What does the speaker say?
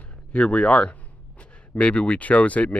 Here we are. Maybe we chose it.